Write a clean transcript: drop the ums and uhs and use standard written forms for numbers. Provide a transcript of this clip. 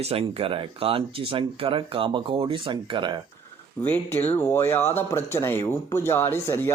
சங்கர காஞ்சி சங்கர காமகோடி சங்கர. வீட்டில் ஓயாத பிரச்சனை, உப்பு ஜாடி சரியா.